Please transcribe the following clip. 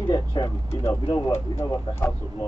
That term, we know what the House of Lords.